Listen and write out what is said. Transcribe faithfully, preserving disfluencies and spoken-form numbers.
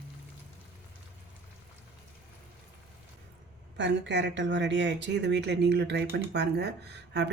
பாருங்கள், carrot halwa ready ஆகிடுச்சு. இது வீட்டில் நீங்களும் ட்ரை பண்ணி பாருங்கள். அப்படி.